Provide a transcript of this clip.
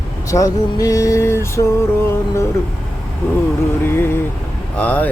작은 미소로 너를 부르리.